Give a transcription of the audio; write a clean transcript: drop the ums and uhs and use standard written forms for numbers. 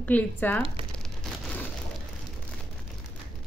Κουκλίτσα.